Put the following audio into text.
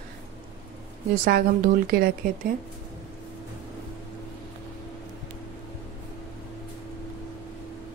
जो साग हम धुल के रखे थे।